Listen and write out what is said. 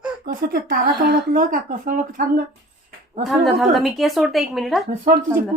कसं ते तारात अडकलं का कसं अडकलं? थांब ना. थांब ना, थांब ना, मी केस सोडते एक मिनिट हा. सोड तुझी.